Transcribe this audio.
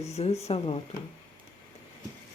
З салату.